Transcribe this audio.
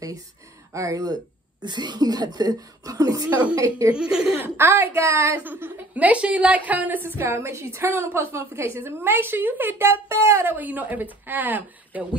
Face. All right, look. So you got the ponytail right here. All right, guys. Make sure you like, comment, and subscribe. Make sure you turn on the post notifications. And make sure you hit that bell. That way you know every time that we